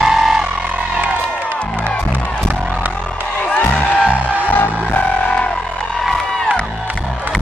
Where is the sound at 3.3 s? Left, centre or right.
Left.